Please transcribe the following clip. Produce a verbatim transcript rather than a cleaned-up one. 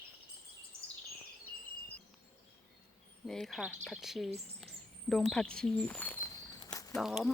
นี่ค่ะ ผักชี ดงผักชี ล้อม